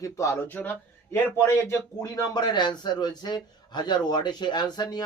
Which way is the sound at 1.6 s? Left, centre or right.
Left.